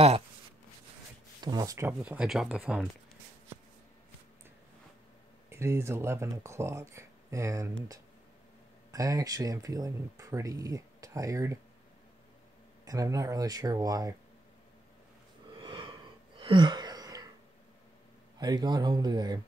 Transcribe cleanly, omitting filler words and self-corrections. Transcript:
I almost dropped the phone. It is 11 o'clock, and I actually am feeling pretty tired, and I'm not really sure why. I got home today.